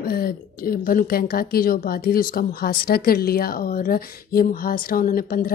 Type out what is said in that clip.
बनु कैंका की जो आबादी थी उसका मुहासरा कर लिया और ये मुहासरा उन्होंने 15